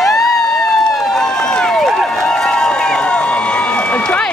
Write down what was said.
I'm trying.